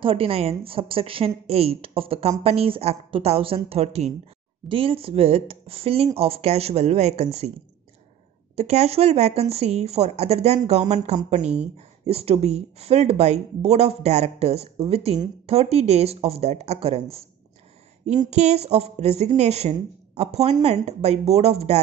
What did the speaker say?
39 subsection 8 of the Companies Act 2013 deals with filling of casual vacancy. The casual vacancy for other than government company is to be filled by Board of Directors within 30 days of that occurrence. In case of resignation, appointment by Board of